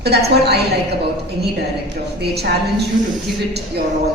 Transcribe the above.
So that's what I like about any director. They challenge you to give it your all.